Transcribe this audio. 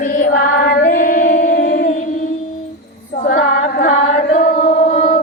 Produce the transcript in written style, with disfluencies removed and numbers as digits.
वादेमि। स्वाखातो।